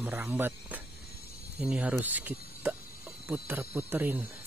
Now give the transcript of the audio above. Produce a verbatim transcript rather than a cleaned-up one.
Merambat. Ini harus kita puter-puterin.